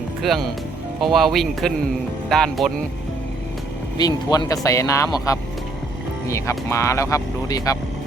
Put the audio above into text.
เครื่อง เพราะว่าวิ่งขึ้นด้านบน วิ่งทวนกระแสน้ำอะครับ นี่ครับมาแล้วครับดูดิครับ